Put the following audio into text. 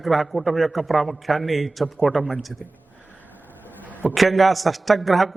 గ్రహ కూటమి యొక్క ప్రాముఖ్యాన్ని చెప్పుకోవటం మంచిది. ముఖ్యంగా షష్ఠగ్రహ